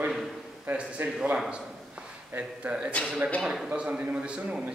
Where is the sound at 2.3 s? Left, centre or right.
Right.